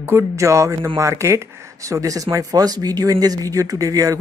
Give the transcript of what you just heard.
Good job in the market. So this is my first video. In this video today we are